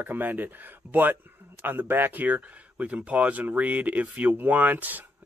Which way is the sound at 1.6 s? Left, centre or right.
Right.